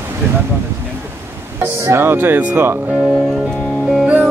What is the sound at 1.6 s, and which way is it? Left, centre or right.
Speech, right.